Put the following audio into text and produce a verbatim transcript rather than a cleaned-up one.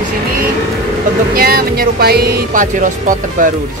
Di sini bentuknya menyerupai Pajero Sport terbaru.